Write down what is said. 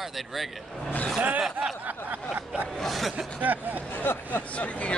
They'd rig it. Speaking